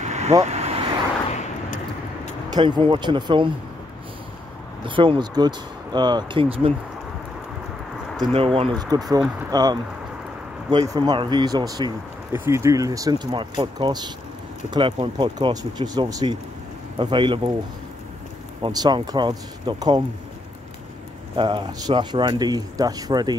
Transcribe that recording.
But came from watching a film. The film was good. Kingsman, the new one, was a good film. Wait for my reviews, obviously, if you do listen to my podcast, the Clairpoint Podcast, which is obviously available on soundcloud.com slash Randy-Freddy.